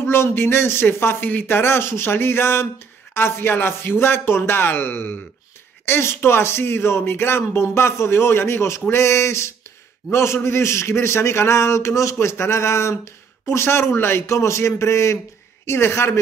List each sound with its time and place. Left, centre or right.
0.0 s a man's voice: left